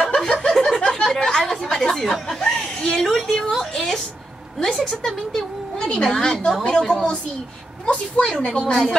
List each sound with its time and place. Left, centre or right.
0.1 s snicker: centre
1.4 s a sound: centre
4.6 s a woman's voice: centre